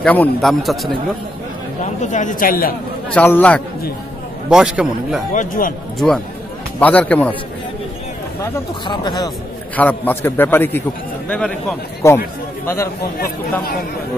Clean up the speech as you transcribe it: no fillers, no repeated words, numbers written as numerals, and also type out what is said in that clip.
কেমন দাম চাচ্ছেন এগুলোর? দাম তো চাইছি 4 লাখ। 4 লাখ। বয়স কেমন এগুলা? বয়স জুয়ান। জুয়ান। বাজার কেমন আজকে? বাজার তো খারাপ দেখা যাচ্ছে। খারাপ। আজকে ব্যাপারী কি খুব ব্যাপারে কম? কম। বাজার কম, বস্তুর দাম কম।